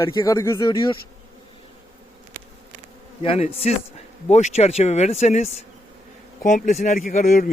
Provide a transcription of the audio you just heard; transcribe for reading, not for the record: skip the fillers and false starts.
Erkek arı gözü örüyor. Yani siz boş çerçeve verirseniz komplesini erkek arı örmüyor.